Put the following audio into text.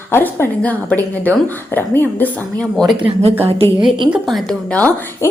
Arrest பண்ணுங்க அப்படிங்கிறதும் ரம்யா வந்து செம்மையா முறைக்கிறாங்க கார்த்தியை. இங்க பார்த்தோம்னா.